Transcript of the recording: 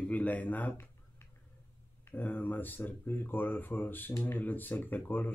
Lineup, masterpiece, color for let's check the color.